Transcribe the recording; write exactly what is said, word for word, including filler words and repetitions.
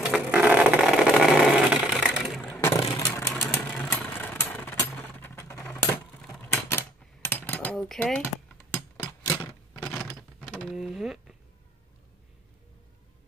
Okay. Mm-hmm.